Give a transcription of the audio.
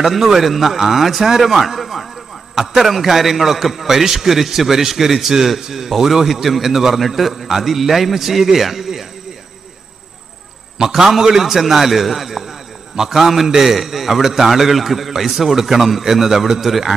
നടന്നു വരുന്ന ആചാരമാണ്. അത്തരം കാര്യങ്ങളൊക്കെ പരിഷ്കരിച്ച് പരിഷ്കരിച്ച് പൗരോഹിത്യം എന്ന് പറഞ്ഞിട്ട് അതില്ലായ്മ ചെയ്യുകയാണ്. മഖാമുകളിൽ ചെന്നാല് മഖാമിന്റെ അവിടുത്തെ ആളുകൾക്ക് പൈസ കൊടുക്കണം എന്നത് അവിടുത്തെ ഒരു